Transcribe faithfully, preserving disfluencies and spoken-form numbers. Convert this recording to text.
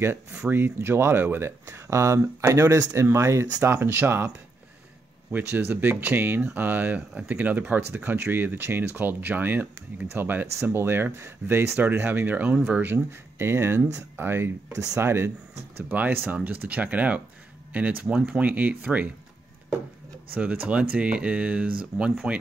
Get free gelato with it. Um, I noticed in my Stop and Shop, which is a big chain, uh, I think in other parts of the country the chain is called Giant. You can tell by that symbol there. They started having their own version, and I decided to buy some just to check it out. And it's one point eight three. So the Talenti is one point